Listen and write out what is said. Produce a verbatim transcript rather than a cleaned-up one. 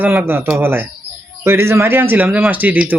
লাগতো না তো ফলায়। ওই যে মারি আনছিলাম যে মাছটি এটি তো।